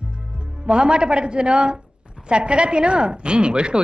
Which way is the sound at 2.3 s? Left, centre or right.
Right.